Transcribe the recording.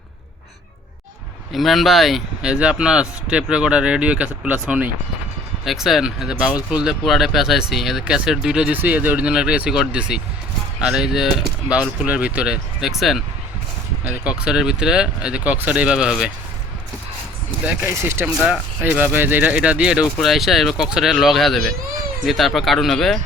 ইমরান ভাই, এই যে আপনার tape recorder, radio cassette plus Sony, দেখছেন? এই যে বাউল ফুল দিয়ে পুরাটা পেঁচাইছি। এই যে ক্যাসেট দুইটা দিছি, এই যে অরিজিনাল একটা এসি কট দিছি। আর এই যে বাউল ফুলের ভিতরে দেখছেন, এই যে কক্সারের ভিতরে, এই যে কক্সার এইভাবে হবে। দেখাই সিস্টেমটা এইভাবে, যে এটা দিয়ে এটা উপরে এসে এবার কক্সারের লক হয়ে যাবে, দিয়ে তারপর কার্টুন হবে।